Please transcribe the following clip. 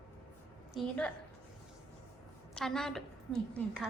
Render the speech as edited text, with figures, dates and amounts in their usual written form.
นี้ด้วย ทาหน้าด้วย นี่นี่ทา